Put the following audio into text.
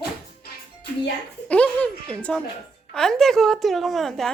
미안. 괜찮아. 안 돼, 그거 들어가면 안 돼.